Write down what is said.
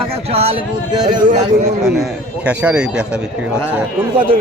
এখানে খেসারি বেচা বিক্রি হচ্ছে।